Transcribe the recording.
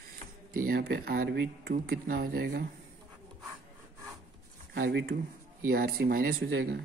तो यहाँ पे RB2 कितना हो जाएगा, RB2 ये RC minus हो जाएगा।